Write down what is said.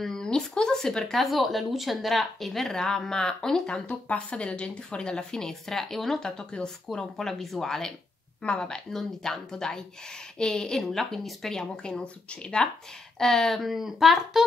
Mi scuso se per caso la luce andrà e verrà, ma ogni tanto passa della gente fuori dalla finestra e ho notato che oscura un po' la visuale. Ma vabbè, non di tanto, dai. E nulla, quindi speriamo che non succeda. Parto.